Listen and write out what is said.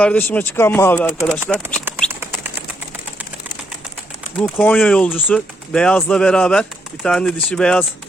Kardeşime çıkan mavi arkadaşlar. Bu Konya yolcusu beyazla beraber bir tane de dişi beyaz.